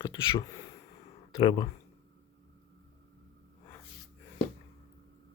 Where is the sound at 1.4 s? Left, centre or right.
Left.